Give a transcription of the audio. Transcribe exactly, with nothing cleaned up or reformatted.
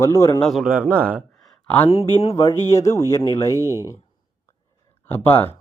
வள்ளுவர் என்ன சொல்கிறாருன்னா, அன்பின் வழியது உயர்நிலை. அப்பா.